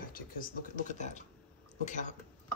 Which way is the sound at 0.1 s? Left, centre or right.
Left.